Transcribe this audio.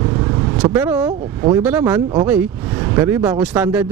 So pero kung iba naman, okay. Pero iba, kung standard.